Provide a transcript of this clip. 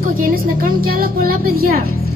Οικογένειες να κάνουν και άλλα πολλά παιδιά.